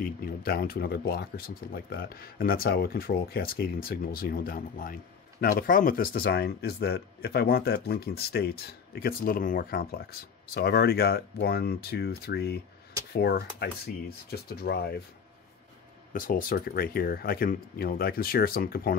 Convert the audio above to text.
Feed, down to another block or something like that. And that's how I would control cascading signals, down the line. Now the problem with this design is that if I want that blinking state, it gets a little bit more complex. So I've already got 1, 2, 3, 4 ICs just to drive this whole circuit right here. I can share some components.